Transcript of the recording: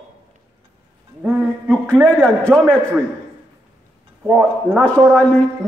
The Euclidean geometry for naturally.